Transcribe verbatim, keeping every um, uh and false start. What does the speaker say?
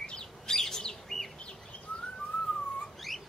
(no speech)